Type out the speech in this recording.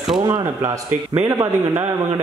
ஸ்ட்ராங்கான பிளாஸ்டிக். மேலே பார்த்தீங்கன்னா இவங்க.